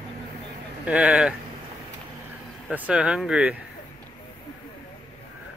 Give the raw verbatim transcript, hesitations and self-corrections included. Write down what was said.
Yeah. They're so hungry.